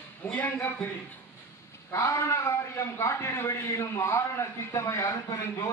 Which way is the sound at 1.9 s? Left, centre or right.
Left.